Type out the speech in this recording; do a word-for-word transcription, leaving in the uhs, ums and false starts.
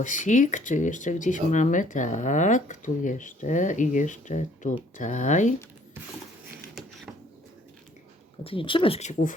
Sik, czy jeszcze gdzieś mamy? Tak, tu jeszcze i jeszcze tutaj. A to nie trzeba kciuków.